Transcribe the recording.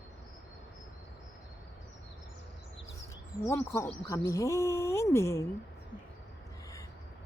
หอมหอมค่ะ มีแฮง มีแฮง